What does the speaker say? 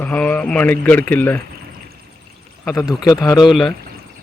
हा माणिकगड किल्ला आहे, आता धुक्यात हरवला आहे.